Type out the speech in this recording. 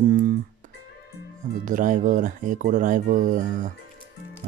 Driver này, Eco Driver.